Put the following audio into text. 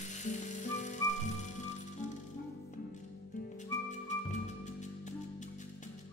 (no speech)